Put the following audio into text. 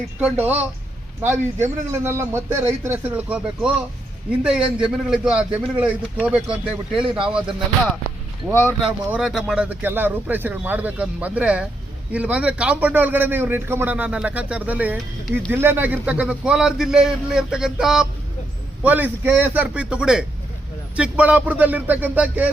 ಇಟ್ಕೊಂಡು ನಾವು ಈ ಜಮೀನುಗಳನ್ನೆಲ್ಲ ಮತ್ತೆ ರೈತರ ಹೆಸರುಗಳಿಗೆ ಹೋಗ್ಬೇಕು, ಹಿಂದೆ ಏನು ಜಮೀನುಗಳಿದ್ದು ಆ ಜಮೀನುಗಳು ಇದಕ್ಕೆ ಹೋಗ್ಬೇಕು ಅಂತ ಹೇಳ್ಬಿಟ್ಟು ಹೇಳಿ ನಾವು ಅದನ್ನೆಲ್ಲ ಹೋರಾಟ ಹೋರಾಟ ಮಾಡೋದಕ್ಕೆಲ್ಲ ರೂಪುರೇಷೆಗಳು ಮಾಡ್ಬೇಕಂತ ಬಂದರೆ, ಇಲ್ಲಿ ಬಂದರೆ ಕಾಂಪೌಂಡ್ ಒಳಗಡೆ ಇವ್ರನ್ನ ಇಟ್ಕೊಂಬೋಣ ಅನ್ನೋ ಲೆಕ್ಕಾಚಾರದಲ್ಲಿ ಈ ಜಿಲ್ಲೆನಾಗಿರ್ತಕ್ಕಂಥ ಕೋಲಾರ ಜಿಲ್ಲೆಯಲ್ಲಿ ಇರ್ತಕ್ಕಂಥ ಪೊಲೀಸ್ KSRP ತುಗುಡಿ, ಚಿಕ್ಕಬಳ್ಳಾಪುರದಲ್ಲಿರ್ತಕ್ಕಂಥ.